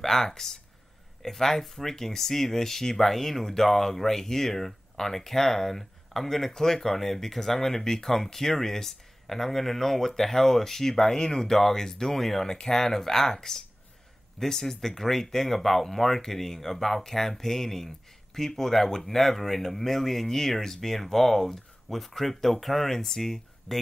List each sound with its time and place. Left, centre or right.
0.0 s speech: centre
12.4 s speech: left